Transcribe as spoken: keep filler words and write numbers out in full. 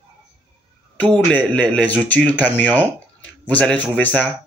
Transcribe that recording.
Tous les, les, les outils camions, vous allez trouver ça.